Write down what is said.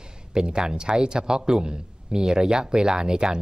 เป็นการใช้เฉพาะกลุ่ม มีระยะเวลาในการ